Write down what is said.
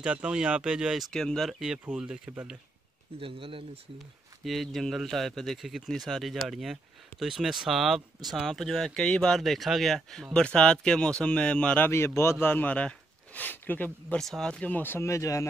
चाहता हूँ यहाँ पे जो है इसके अंदर ये फूल देखे पहले, जंगल है ना इसलिए ये जंगल टाइप है, देखे कितनी सारी झाड़ियाँ हैं। तो इसमें सांप जो है कई बार देखा गया, बरसात के मौसम में मारा भी है, बहुत बार मारा है, क्योंकि बरसात के मौसम में जो है ना।